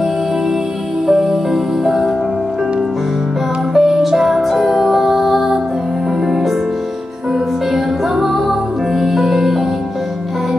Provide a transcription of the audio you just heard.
I'll reach out to others who feel lonely. And